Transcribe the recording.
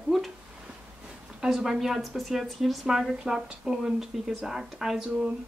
Gut. Also bei mir hat es bis jetzt jedes Mal geklappt und wie gesagt, also